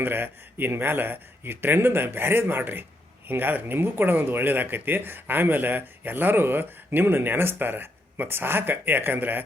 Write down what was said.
ಅಂದ್ರೆ ಇನ್ಮ್ಯಾಲೆ ಈ ಟ್ರೆಂಡನ್ನ ಬ್ಯಾರೇದು ಮಾಡಿರಿ. ಹಿಂಗಾದ್ರೆ ನಿಮಗೂ ಕೂಡ ಒಂದು ಒಳ್ಳೇದಾಕೈತಿ. ಆಮೇಲೆ ಎಲ್ಲರೂ ನಿಮ್ಮನ್ನ ನೆನೆಸ್ತಾರೆ ಮತ್ತು ಸಾಕು. ಯಾಕಂದ್ರೆ.